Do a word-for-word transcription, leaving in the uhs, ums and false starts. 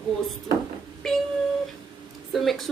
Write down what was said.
Goes to bing. So make sure.